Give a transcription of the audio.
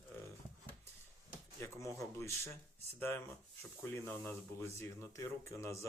Якомога ближче сідаємо, щоб коліна у нас були зігнуті, руки у нас за.